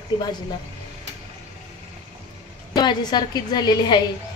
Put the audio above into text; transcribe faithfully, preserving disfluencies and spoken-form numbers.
ती भाजीला. भाजी सारखीच झालेली आहे.